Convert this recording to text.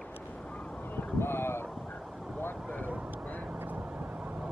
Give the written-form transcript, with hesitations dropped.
Want the